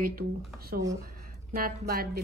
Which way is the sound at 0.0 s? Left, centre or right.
Right.